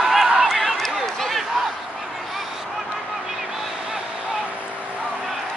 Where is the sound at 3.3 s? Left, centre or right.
Centre.